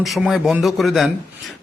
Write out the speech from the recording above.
সময় বন্ধ করে দেন।